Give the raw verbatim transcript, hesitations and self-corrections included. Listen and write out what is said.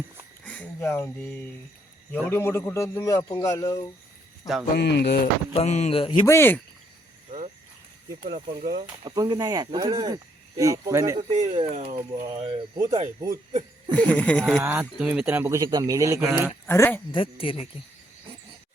जाऊन दे, एवढी मोठी कुठं तुम्ही अपंग आलो? अपंग अपंग ही बाई एक. हं? ते पण अपंग. अपंग नाही आहे. नाही, नाही. ते अपंगाचं ते अं, भूत आहे, भूत. हा, तुम्ही मित्रांनो बघू शकता मेलेले कुठली. अरे धत रे की.